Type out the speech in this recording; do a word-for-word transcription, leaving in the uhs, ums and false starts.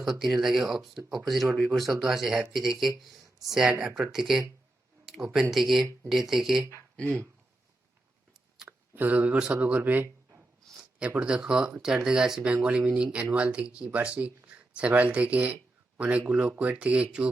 তিনের দাগে opposite word, বিপরীত শব্দ আছে হ্যাপি থেকে স্যাড, আফটার থেকে ওপেন থেকে ডে থেকে, হুম, এগুলো বিপরীত শব্দ করবে। এরপর দেখো, চার দিকে আছে Bengali meaning. Annual থেকে কি? বার্ষিক। সেভারাল থেকে অনেকগুলো, কোয়েট থেকে চুপ।